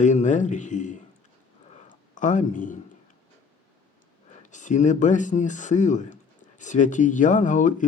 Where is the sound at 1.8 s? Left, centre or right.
Left.